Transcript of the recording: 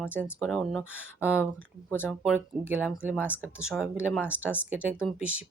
Change করে অন্য জামা পরে গেলাম খালি মাছ কাটতে। সবাই মিলে মাছ টাছ কেটে একদম পিসি।